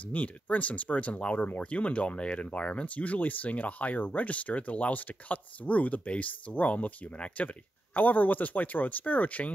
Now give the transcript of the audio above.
Needed. For instance, birds in louder, more human-dominated environments usually sing at a higher register that allows to cut through the bass thrum of human activity. However, with this white-throated sparrow change,